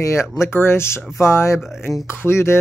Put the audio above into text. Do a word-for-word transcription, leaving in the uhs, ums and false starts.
A licorice vibe included.